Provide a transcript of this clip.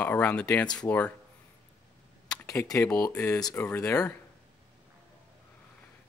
Around the dance floor. Cake table is over there.